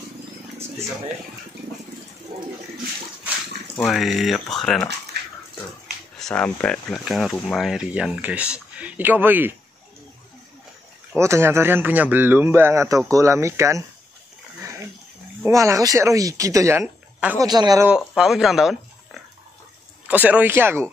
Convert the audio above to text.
Wah, iya apa keren kok. Tuh, sampai belakang rumah Rian, guys. Iki apa iki? Oh, ternyata Rian punya belumbang atau kolam ikan. Wah, lah aku sik roh iki to, Yan. Aku koncoan karo pakmu pirang tahun? Kok sik roh iki aku?